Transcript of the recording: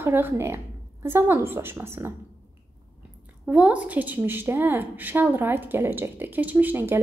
Baxırıq nəyə? Zaman uzlaşmasına. Was keçmişdə, shall write gələcəkdə. Keçmişlə gələcək.